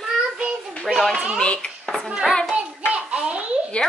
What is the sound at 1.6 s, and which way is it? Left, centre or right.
Speech, centre.